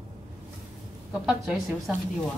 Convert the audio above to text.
個筆嘴小心啲喎。